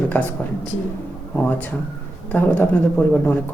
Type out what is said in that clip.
কাজ করে? জি। ও আচ্ছা, তাহলে তো আপনাদের পরিবারটা অনেক।